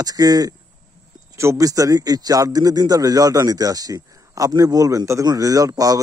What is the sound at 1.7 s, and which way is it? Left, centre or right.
Speech, right.